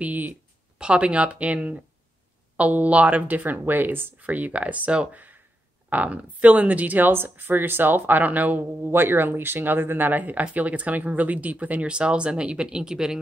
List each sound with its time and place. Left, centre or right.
0.0 s speech: right
0.7 s speech: centre